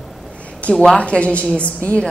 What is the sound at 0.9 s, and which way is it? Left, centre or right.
A woman's voice, left.